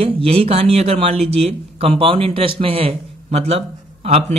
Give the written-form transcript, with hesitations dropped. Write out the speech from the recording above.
यही कहानी अगर मान लीजिए कंपाउंड इंटरेस्ट में है, मतलब आपने।